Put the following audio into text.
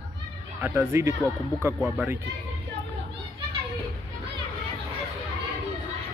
Atazidi kuwakumbuka, kuwabariki.